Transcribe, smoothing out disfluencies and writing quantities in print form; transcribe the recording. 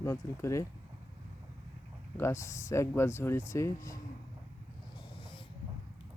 নতুন করে গাছ একবার ঝরেছে।